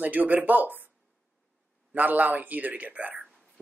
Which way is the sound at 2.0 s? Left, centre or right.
Right.